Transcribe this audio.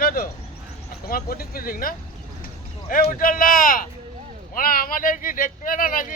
তো আর তোমার প্রতীক ফিশিং না? এই উজ্জ্বলদা, মানে আমাদের কি দেখতে না নাকি?